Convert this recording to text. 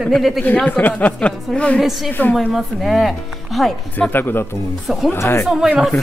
年齢的にアウトなんですけど、それは嬉しいと思いますね。はい。贅沢だと思います。そう、本当にそう思います。